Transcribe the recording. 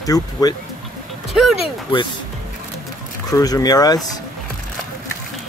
Dupe with Two dupes. With Cruz Ramirez.